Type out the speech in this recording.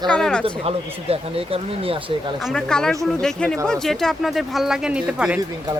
Colour আছে। ভালো কিছু দেখান, এই কারণে নিয়ে আসে এই কালেকশন। আমরা কালারগুলো দেখে নেব, যেটা আপনাদের ভাল লাগে নিতে পারেন। Pink colour.